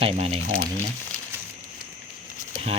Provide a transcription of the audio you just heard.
ส่มาในห่อนี้นะ ท้า